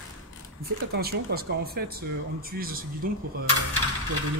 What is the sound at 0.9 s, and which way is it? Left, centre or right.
Speech, right.